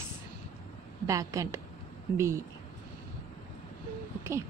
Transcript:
Backend B. Okay.